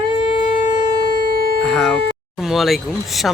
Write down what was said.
হ্যাঁ, আসসালামু আলাইকুম।